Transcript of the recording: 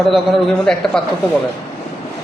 হঠাৎ অজ্ঞান রোগীর মধ্যে একটা পার্থক্য বলেন।